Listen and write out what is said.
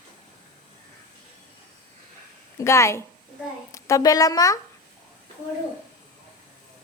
ગાય. ગાય. તબેલામાં? ઘોડો.